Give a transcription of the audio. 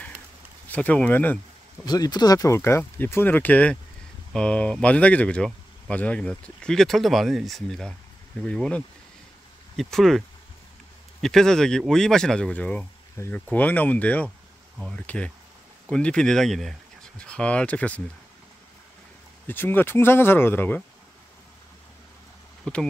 살펴보면은 우선 잎부터 살펴볼까요? 잎은 이렇게 마주나기죠, 그죠? 마주나기입니다. 줄게 털도 많이 있습니다. 그리고 이거는 잎에서 저기 오이 맛이 나죠, 그죠? 이거 고광나무인데요. 이렇게 꽃잎이 4장이네요. 이렇게 활짝 폈습니다. 이 친구가 총상화사라고 그러더라고요. 보통.